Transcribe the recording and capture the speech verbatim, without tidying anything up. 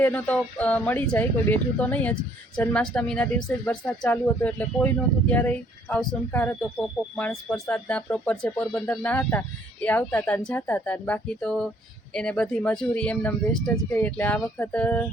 એનો તો મળી જાય, કોઈ બેઠું તો નહીં જ. જન્માષ્ટમીના દિવસે જ વરસાદ ચાલુ હતો એટલે કોઈ નહોતું ત્યારે, આવ સુનકાર હતો. કોક કોક માણસ પ્રસાદના પ્રોપર જે પોરબંદરના હતા એ આવતા હતા ને જતા હતા, બાકી તો એને બધી મજૂરી એમનેમ વેસ્ટ જ ગઈ. એટલે આ વખત.